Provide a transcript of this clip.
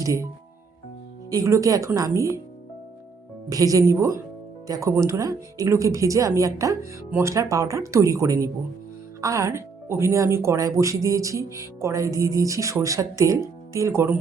জিরে। এগুলোকে এখন আমি ভেজে নিব। দেখো বন্ধুরা, এগুলোকে ভেজে আমি একটা মশলার পাউডার তৈরি করে নিব। আর ওভেনে আমি কড়াই বসিয়ে দিয়েছি, কড়াই দিয়ে দিয়েছি সরষার তেল। তেল গরম।